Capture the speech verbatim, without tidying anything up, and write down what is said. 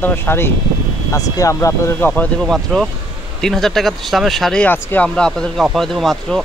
দামের শাড়ি আজকে আমরা আপনাদেরকে অফার দেবো মাত্র তিন হাজার টাকা দামের শাড়ি আজকে আমরা আপনাদেরকে অফার দেবো মাত্র।